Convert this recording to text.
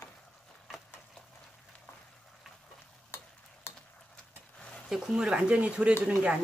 이제 국물을 완전히 졸여주는 게 아니고.